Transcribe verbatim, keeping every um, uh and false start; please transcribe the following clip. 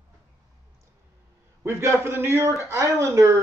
We've got for the New York Islanders,